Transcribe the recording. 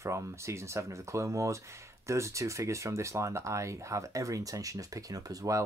From Season 7 of the Clone Wars. Those are two figures from this line that I have every intention of picking up as well.